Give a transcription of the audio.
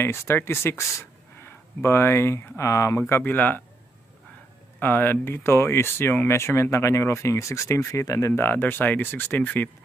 Is 36 by magkabila. Dito is yung measurement ng kanyang roofing is 16 feet and then the other side is 16 feet.